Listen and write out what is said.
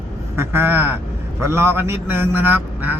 ทนรอกันนิดนึงนะครับนะ